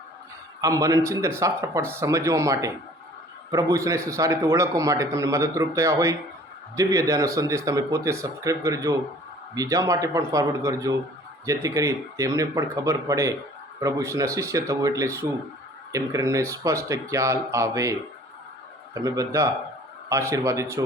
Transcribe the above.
આ મનન ચિંતન શાસ્ત્ર પાઠ સમજવા માટે, પ્રભુ ઈસુને સારી રીતે ઓળખવા માટે તમને મદદરૂપ થયા હોય. દિવ્ય દયાનો સંદેશ તમે પોતે સબસ્ક્રાઈબ કરજો, બીજા માટે પણ ફોરવર્ડ કરજો, જેથી કરી તેમને પણ ખબર પડે પ્રભુ ઈસુના શિષ્ય થવું એટલે શું, એમ કરીને સ્પષ્ટ ખ્યાલ આવે. તમે બધા આશીર્વાદિત છો.